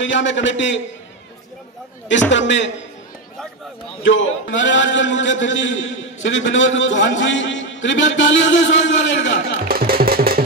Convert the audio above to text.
Area में committee इस क्रम में जो हमारे आज के मुख्य अतिथि श्री विनोद चौहान जी, कृपया तालियों से स्वागत करें इनका।